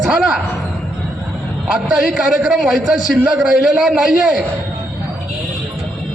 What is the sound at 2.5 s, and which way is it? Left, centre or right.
A man's voice, centre.